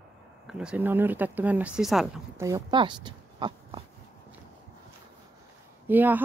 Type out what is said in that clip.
Kyllä sinne on yritetty mennä sisällä, mutta ei ole päästy. Jaha.